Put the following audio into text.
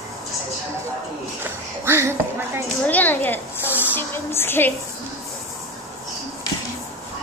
We're gonna get so stupid. I'm just kidding.